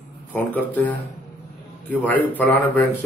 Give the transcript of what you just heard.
Phone करते हैं कि भाई फलाने बैंक से।